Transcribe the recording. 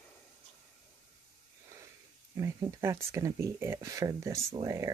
And I think that's going to be it for this layer.